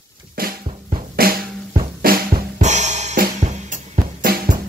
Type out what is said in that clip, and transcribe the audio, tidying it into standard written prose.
(no speech)